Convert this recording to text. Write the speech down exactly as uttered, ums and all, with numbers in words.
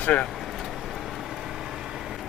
Ще.